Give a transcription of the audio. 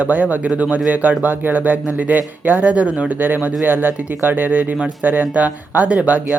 ಭಯವಾಗಿರೋದು ಮದುವೆ ಕಾರ್ಡ್ ಭಾಗ್ಯಳ ಬ್ಯಾಗ್ನಲ್ಲಿದೆ. ಯಾರಾದರೂ ನೋಡಿದರೆ ಮದುವೆ ಅಲ್ಲ ತಿಥಿ ಕಾರ್ಡ್ ರೆಡಿ ಮಾಡಿಸ್ತಾರೆ ಅಂತ. ಆದರೆ ಭಾಗ್ಯ.